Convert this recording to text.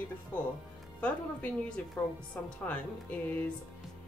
Before. Third one I've been using for some time is